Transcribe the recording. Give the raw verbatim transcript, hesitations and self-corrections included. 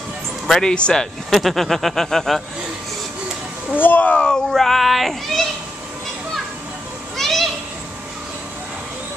Ready, set. Whoa, Rye! Ready? Ready?